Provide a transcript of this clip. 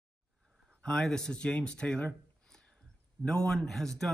Hi, this is James Taylor. No one has done